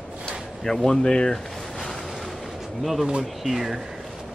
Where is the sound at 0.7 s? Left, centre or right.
Left.